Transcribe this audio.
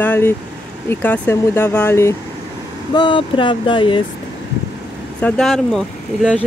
I kasę mu dawali, bo prawda jest za darmo i leży.